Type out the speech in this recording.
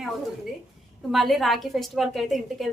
అవుతుంది. మళ్ళీ రాఖీ ఫెస్టివల్కి అయితే ఇంటికి.